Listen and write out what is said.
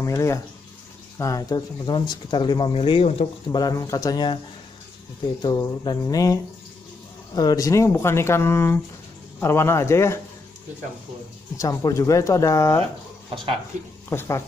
Mili ya. Nah, itu teman-teman sekitar 5 mili untuk ketebalan kacanya seperti itu. Dan ini di sini bukan ikan arwana aja ya. Campur. Campur juga itu ada kaos kaki. Kaos kaki.